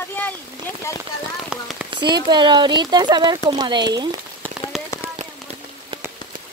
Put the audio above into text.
Bien, bien clarita el agua. Sí, pero ahorita es a ver cómo de ahí.